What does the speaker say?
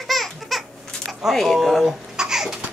There you go.